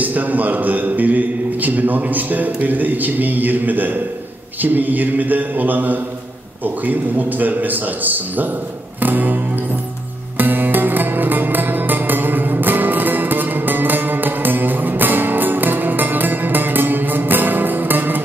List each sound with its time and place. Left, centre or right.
0.0 s a man's voice: right
9.0 s music: right